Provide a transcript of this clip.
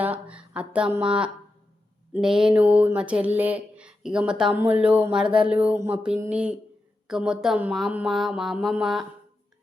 అత్తమ్మ, నేను, మా చెల్లె, ఇక మా తమ్ముళ్ళు, మరదలు, మా పిన్ని, ఇక మొత్తం మా అమ్మ, మా అమ్మమ్మ.